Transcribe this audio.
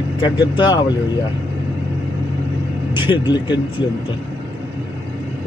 Кагатавлю я для контента.